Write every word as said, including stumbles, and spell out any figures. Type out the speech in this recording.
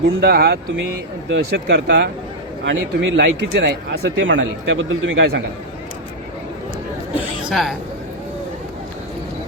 गुंड आहात तुम्ही, दहशत करता आणि तुम्ही लायकीचे नाही, असं ते म्हणाले. त्याबद्दल तुम्ही काय सांगाल? असं आहे.